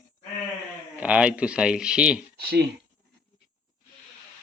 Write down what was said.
Kay tu sajil xhi. Xhi.